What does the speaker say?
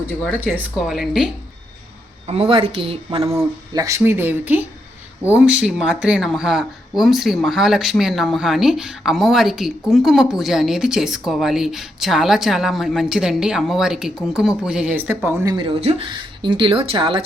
పూజ కూడా చేసుకోవాలండి. అమ్మవారికి మనము లక్ష్మీదేవికి ఓం శ్రీ మాత్రే నమః, ఓం శ్రీ మహాలక్ష్మి నమః అని అమ్మవారికి కుంకుమ పూజ అనేది చేసుకోవాలి. చాలా చాలా మంచిదండి. అమ్మవారికి కుంకుమ పూజ చేస్తే పౌర్ణమి రోజు ఇంటిలో చాలా.